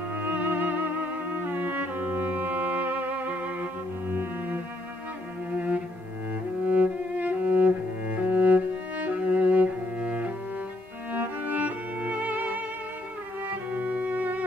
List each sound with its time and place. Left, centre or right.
0.1 s music: right
4.1 s cello: right
5.5 s cello: right
6.7 s music: right
13.7 s music: right